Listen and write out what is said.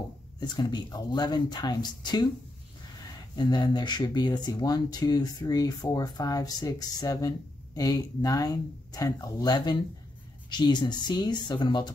It's going to be 11 times 2. And then there should be, let's see, 1, 2, 3, 4, 5, 6, 7, 8, 9, 10, 11 G's and C's. So we're going to multiply.